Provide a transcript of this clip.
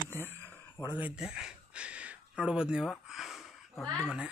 ಒಳಗೈತೆ, ನೋಡ್ಬೋದು ನೀವು, ದೊಡ್ಡ ಮನೆ.